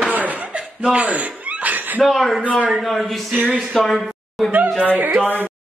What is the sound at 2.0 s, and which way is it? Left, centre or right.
A man's voice, centre.